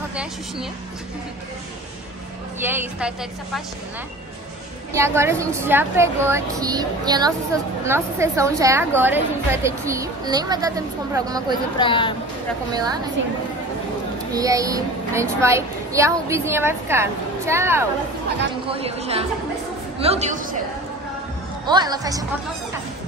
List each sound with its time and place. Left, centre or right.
0.1 s a woman's voice: centre
2.6 s a woman's voice: centre
4.9 s a woman's voice: centre
11.8 s speech: centre
12.7 s a woman's voice: centre
14.3 s a woman's voice: centre
21.6 s a woman's voice: centre